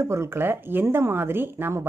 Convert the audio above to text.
பொருட்களை எந்த மாதிரி நாம்.